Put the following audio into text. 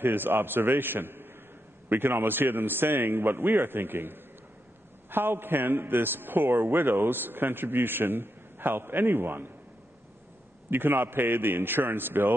His observation. We can almost hear them saying what we are thinking. How can this poor widow's contribution help anyone? You cannot pay the insurance bill.